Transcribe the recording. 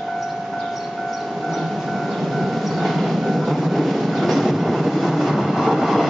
(no speech)